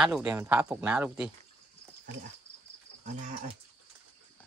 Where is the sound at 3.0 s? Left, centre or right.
Right.